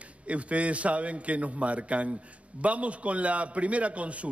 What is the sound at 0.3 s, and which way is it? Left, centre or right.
A man's voice, right.